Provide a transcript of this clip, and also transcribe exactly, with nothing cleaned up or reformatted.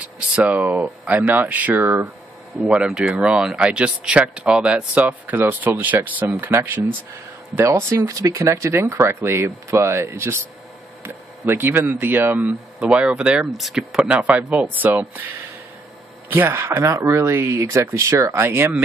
So I'm not sure what I'm doing wrong. I just checked all that stuff because I was told to check some connections. They all seem to be connected incorrectly, but it just, like, even the um, the wire over there, it's putting out five volts. So yeah, I'm not really exactly sure. I am